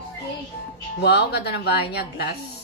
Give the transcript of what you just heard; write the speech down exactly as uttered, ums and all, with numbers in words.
Wow, ganda ng bahay niya, glass.